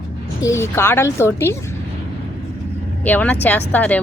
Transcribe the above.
ఈ కాడలతోటి ఏమైనా చేస్తారేమో.